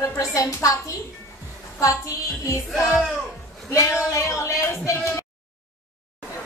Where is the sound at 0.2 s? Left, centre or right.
Left.